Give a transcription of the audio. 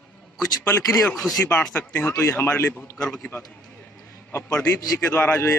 कुछ पल के लिए और खुशी बांट सकते हैं तो ये हमारे लिए बहुत गर्व की बात होती है। और प्रदीप जी के द्वारा जो ये